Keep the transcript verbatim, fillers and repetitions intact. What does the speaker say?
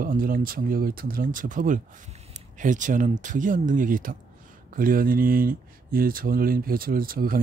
안전한 장벽의 튼튼한 접합을 해체하는 특이한 능력이 있다. 글리아딘이 이 저눌린 배출을 자극하면.